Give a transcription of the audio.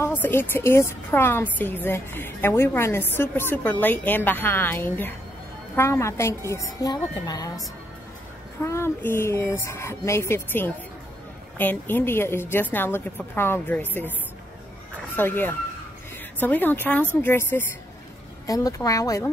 Also, it is prom season, and we're running super, super late and behind. Prom, I think, is, yeah, look at my house. Prom is May 15th, and India is just now looking for prom dresses. So, yeah. So we're going to try on some dresses and look around. Wait, let me.